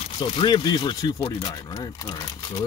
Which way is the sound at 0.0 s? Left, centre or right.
Left.